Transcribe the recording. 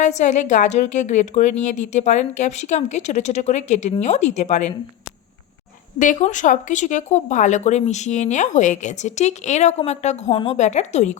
চাইলে গাজরকে গ্রেট করে নিয়ে দিতে পারেন, ক্যাপসিকামকে ছোটো ছোটো করে কেটে নিয়েও দিতে পারেন। দেখুন, সব কিছুকে খুব ভালো করে মিশিয়ে নেওয়া হয়ে গেছে। ঠিক এরকম একটা ঘন ব্যাটার তৈরি।